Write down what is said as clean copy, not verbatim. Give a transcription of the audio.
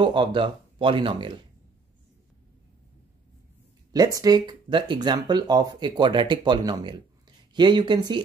Of the polynomial. Let's take the example of a quadratic polynomial. Here you can see